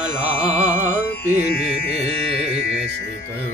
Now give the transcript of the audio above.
Alapini.